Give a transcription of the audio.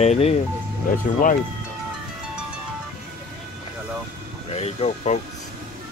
It is. That's your wife. Hello. There you go, folks.